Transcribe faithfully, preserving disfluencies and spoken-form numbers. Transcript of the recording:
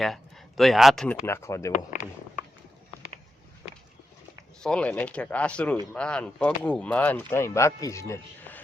તો એ હાથ નથી નાખવા દેવો. સોલે નાખ્યા આશરું માન પગું માન કઈ બાકી જ નથી.